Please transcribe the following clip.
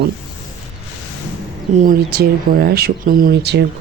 মরিচের গুঁড়া, শুকনো মরিচের।